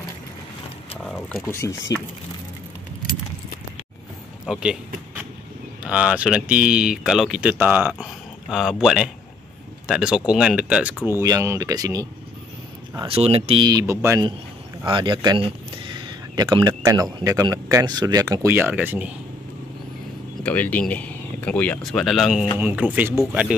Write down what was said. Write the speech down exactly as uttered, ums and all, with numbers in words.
Uh, bukan kerusi, seat. Okey. Uh, so nanti kalau kita tak uh, buat eh, tak ada sokongan dekat skru yang dekat sini. Uh, so nanti beban uh, dia akan dia akan menekan tau. Dia akan menekan, so dia akan koyak dekat sini. Dekat welding ni akan koyak. Sebab dalam group Facebook ada.